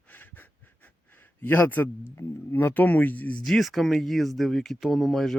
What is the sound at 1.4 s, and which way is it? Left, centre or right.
Speech, left.